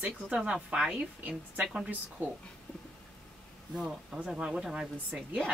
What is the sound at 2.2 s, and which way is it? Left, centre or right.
Speech, right.